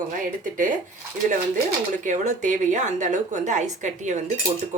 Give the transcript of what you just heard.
எடுத்துட்டு இதில் வந்து உங்களுக்கு எவ்வளோ தேவையோ அந்த அளவுக்கு வந்து ஐஸ் கட்டியை வந்து போட்டுக்கோங்க.